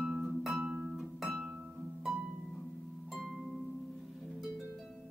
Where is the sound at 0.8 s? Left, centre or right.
Centre.